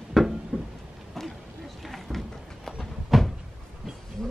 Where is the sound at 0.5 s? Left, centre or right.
Right.